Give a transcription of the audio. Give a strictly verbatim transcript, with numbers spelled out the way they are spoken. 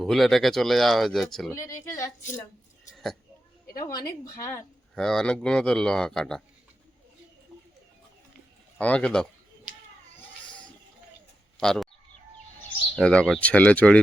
ভুলে রেখে চলে যাওয়া হয়ে যাচ্ছিল। ভুলে রেখে যাচ্ছিলাম। এটা অনেক ভার। হ্যাঁ, অনেকগুলো তো লোহা কাটা। আমাকে দাও। পারবো। এ দেখো, ছেলে চড়ি।